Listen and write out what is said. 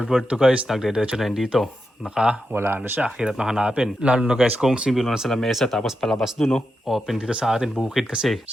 World War II guys, nagdediretso na yun dito. Wala na siya. Hirap na hanapin. Lalo na guys kung similo na sa lamesa tapos palabas dun, no? Open dito sa atin, bukid kasi.